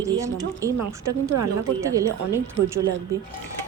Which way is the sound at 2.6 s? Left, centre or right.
Right.